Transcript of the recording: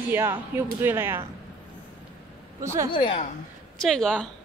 题啊，又不对了呀。不是。哪个呀？这个。